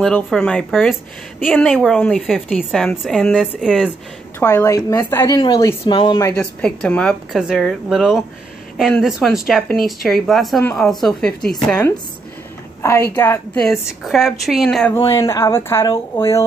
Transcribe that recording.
Little for my purse, and they were only 50 cents. And this is Twilight Mist. I didn't really smell them. I just picked them up because they're little. And this one's Japanese Cherry Blossom, also 50 cents. I got this Crabtree and Evelyn avocado oil.